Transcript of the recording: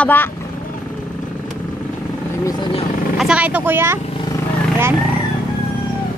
Ba? At saka ito, kuya. Ayan.